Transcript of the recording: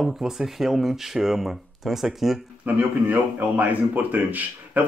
Algo que você realmente ama. Então esse aqui, na minha opinião, é o mais importante. É